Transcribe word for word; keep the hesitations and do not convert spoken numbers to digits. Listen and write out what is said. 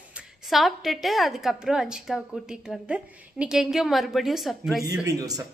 சாப்பிட்டுட்டு அதுக்கப்புறம் அன்ஷிகாவை கூட்டிகிட்டு வந்து இன்னைக்கு எங்கேயோ மறுபடியும் சர்ப்ரைஸ். ஈவினிங் ஒரு.